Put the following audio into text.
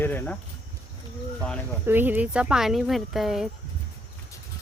आहे ना, पाणी भर. विहिरीचं पाणी भरतायत.